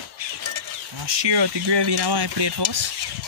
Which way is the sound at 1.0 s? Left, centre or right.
Right.